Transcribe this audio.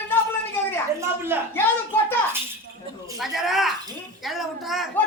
என்ன புள்ள நீ கேக்குறியா? என்ன புள்ள? ஏழு கொட்டை. பஜாரா எல்லாம் விட்டா.